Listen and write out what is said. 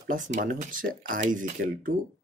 Plus মানে হচ্ছে I is equal to.